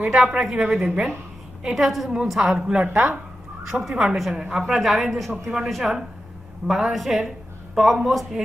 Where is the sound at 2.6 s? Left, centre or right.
Centre.